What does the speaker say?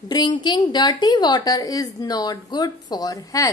Drinking dirty water is not good for health.